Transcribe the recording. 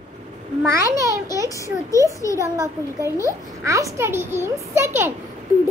My name is Shruti Sriranga Kulkarni. I study in second. Today.